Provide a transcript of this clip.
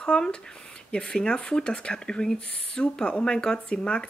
Kommt. Ihr Fingerfood, das klappt übrigens super. Oh mein Gott, sie mag